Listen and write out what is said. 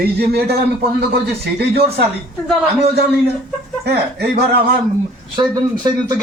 এই যে মেয়েটাকে আমি পছন্দ করেছি সেইটাই জোর শালি, আমিও জানি না। হ্যাঁ, এইবার আমার সেদিন তো।